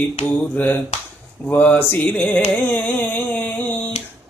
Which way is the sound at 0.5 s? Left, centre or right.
Left.